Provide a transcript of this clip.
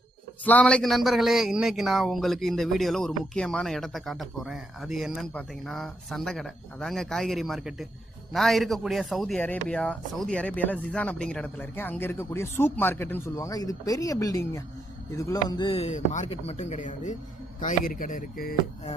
அஸ்ஸலாமு அலைக்கும் நண்பர்களே, இன்னைக்கு நான் உங்களுக்கு இந்த வீடியோவில் ஒரு முக்கியமான இடத்த காட்ட போகிறேன். அது என்னன்னு பார்த்தீங்கன்னா சந்தை கடை, அதாங்க காய்கறி மார்க்கெட்டு. நான் இருக்கக்கூடிய சவுதி அரேபியாவில் ஜிசான் அப்படிங்கிற இடத்துல இருக்கேன். அங்கே இருக்கக்கூடிய சூப் மார்க்கெட்டுன்னு சொல்லுவாங்க. இது பெரிய பில்டிங்க. இதுக்குள்ளே வந்து மார்க்கெட் மட்டும் கிடையாது, காய்கறி கடை இருக்குது,